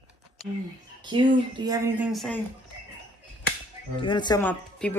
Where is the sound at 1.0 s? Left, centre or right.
Centre.